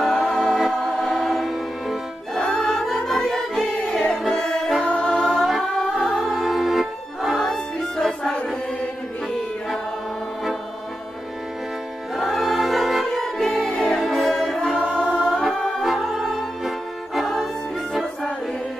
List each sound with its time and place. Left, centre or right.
0.0 s music: centre
2.6 s music: centre
5.8 s music: centre
7.4 s music: centre
12.2 s choir: centre
13.1 s music: centre
15.8 s music: centre